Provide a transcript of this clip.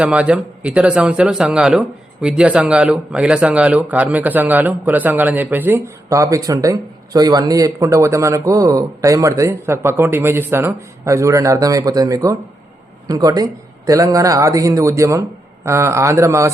సమాజం, ఇతర సంస్థలు, సంఘాలు, విద్యా సంఘాలు, మహిళా సంఘాలు, కార్మిక సంఘాలు, కుల సంఘాలు అని చెప్పేసి టాపిక్స్ ఉంటాయి. సో ఇవన్నీ చెప్పుకుంటూ పోతే మనకు టైం పడుతుంది. సో పక్క ఉంటే ఇమేజ్ ఇస్తాను, అవి చూడండి, అర్థమైపోతుంది మీకు. ఇంకోటి తెలంగాణ ఆది హిందూ ఉద్యమం, ఆంధ్ర.